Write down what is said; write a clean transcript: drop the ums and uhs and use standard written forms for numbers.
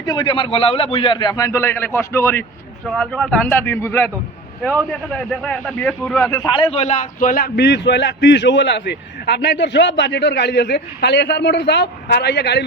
কইতে কইতে আমার গলা উলা বই আছে, আপনার তো খালি কষ্ট করি। সকাল সকাল ঠান্ডার দিন বুঝলাই তো। এও দেখা যায়, দেখা একটা BS4 আছে, 6.5 লাখ, 6 লাখ 20, 6 লাখ 30 ওগুলো আছে। আপনার তো সব বাজেটর গাড়ি আছে, খালি এসআর মোটর যাও আর আইয়া গাড়ি।